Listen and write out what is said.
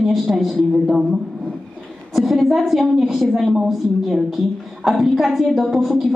Nieszczęśliwy dom. Cyfryzacją niech się zajmą singielki, aplikacje do poszukiwania.